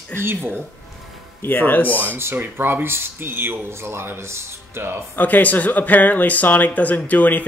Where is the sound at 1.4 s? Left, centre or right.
Left.